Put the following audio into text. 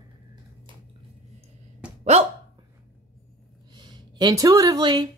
Well, intuitively,